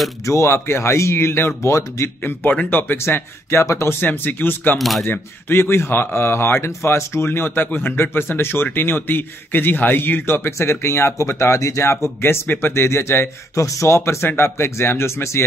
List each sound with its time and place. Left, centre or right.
0.2 s speech: left
1.6 s speech: left
2.5 s speech: left
3.0 s speech: left
4.0 s speech: left
4.7 s speech: centre
5.0 s speech: left
13.6 s speech: left